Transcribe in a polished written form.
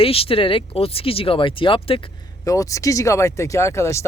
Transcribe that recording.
Değiştirerek 32 GB yaptık ve 32 GB'daki arkadaşlar.